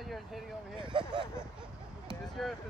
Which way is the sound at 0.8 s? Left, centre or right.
Right.